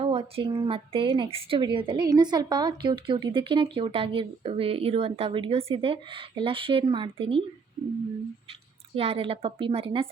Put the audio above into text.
Watching. ಮತ್ತು next ವಿಡಿಯೋದಲ್ಲಿ ಇನ್ನೂ ಸ್ವಲ್ಪ ಕ್ಯೂಟ್ ಕ್ಯೂಟ್, ಇದಕ್ಕಿಂತ ಕ್ಯೂಟಾಗಿ ಇರುವಂಥ ವಿಡಿಯೋಸ್ ಇದೆ, ಎಲ್ಲ ಶೇರ್ ಮಾಡ್ತೀನಿ. ಯಾರೆಲ್ಲ ಪಪ್ಪಿ ಮರಿನ.